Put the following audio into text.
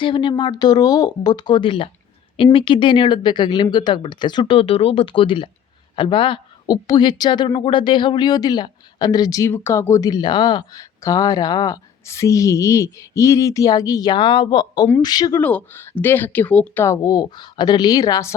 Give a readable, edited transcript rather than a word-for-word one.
ಸೇವನೆ ಮಾಡಿದವರು ಬದುಕೋದಿಲ್ಲ. ಇನ್ನು ಮಿಕ್ಕಿದ್ದೇನು ಹೇಳೋದು ಬೇಕಾಗಿಲ್ಲ, ನಿಮ್ಗೆ ಗೊತ್ತಾಗ್ಬಿಡುತ್ತೆ. ಸುಟ್ಟೋದವರು ಬದುಕೋದಿಲ್ಲ ಅಲ್ವಾ? ಉಪ್ಪು ಹೆಚ್ಚಾದ್ರೂ ಕೂಡ ದೇಹ ಉಳಿಯೋದಿಲ್ಲ, ಅಂದರೆ ಜೀವಕ್ಕಾಗೋದಿಲ್ಲ. ಖಾರ, ಸಿಹಿ ಈ ರೀತಿಯಾಗಿ ಯಾವ ಅಂಶಗಳು ದೇಹಕ್ಕೆ ಹೋಗ್ತಾವೋ ಅದರಲ್ಲಿ.